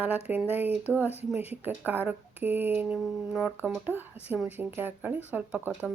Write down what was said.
4ರಿಂದ 5 ಹಸಿಮೆಣ್ಸಿನ್ಕಾಯಿ ಖಾರಕ್ಕೆ ನಿಮ್ಮ ನೋಡ್ಕೊಂಬಿಟ್ಟು ಹಸಿಮೆಣ್ಸಿನ್ಕಾಯಿ ಹಾಕ್ಕೊಳ್ಳಿ. ಸ್ವಲ್ಪ ಕೊತ್ತಂಬರಿ.